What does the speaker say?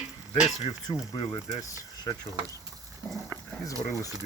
Десь вівцю вбили, десь ще чогось. І зварили собі.